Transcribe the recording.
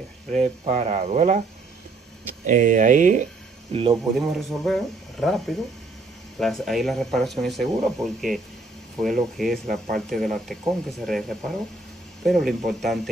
Reparado, ¿verdad? Ahí lo pudimos resolver rápido. Ahí la reparación es segura porque fue lo que es la parte de la tecón que se reparó. Pero lo importante